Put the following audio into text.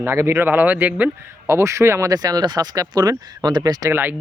আগে ভিডিওটা ভালোভাবে দেখবেন, অবশ্যই আমাদের চ্যানেলটা সাবস্ক্রাইব করবেন, আমাদের পেজটাকে লাইক।